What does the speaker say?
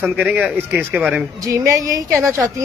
पसंद करेंगे इस केस के बारे में? जी, मैं यही कहना चाहती।